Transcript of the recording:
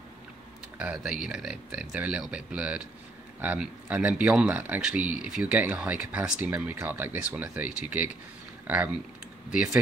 They're a little bit blurred. And then beyond that, actually, if you're getting a high capacity memory card like this one, a 32 gig, the